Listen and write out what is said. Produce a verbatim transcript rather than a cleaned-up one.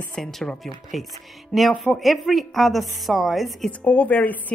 Center of your piece. Now for every other size, it's all very similar.